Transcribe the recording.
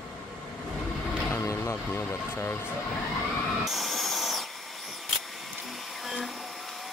I mean, not new, but charged.